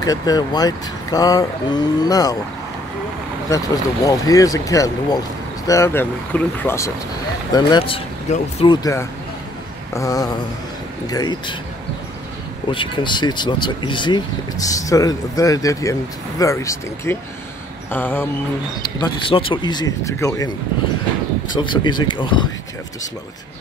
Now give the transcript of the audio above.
At the white car now. That was the wall. Here's again, the wall is there, then we couldn't cross it. Then let's go through the gate, which you can see it's not so easy. It's very, very dirty and very stinky. But it's not so easy to go in. It's not so easy. Oh, you have to smell it.